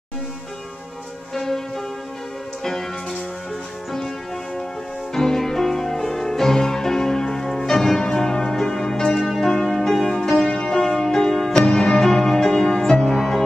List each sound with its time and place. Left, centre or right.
1.3 s church bell: centre
2.6 s music: centre
5.1 s music: centre
10.5 s music: centre